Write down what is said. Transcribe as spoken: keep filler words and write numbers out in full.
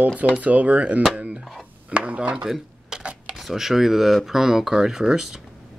Gold Soul Silver, and then an Undaunted. So I'll show you the promo card first.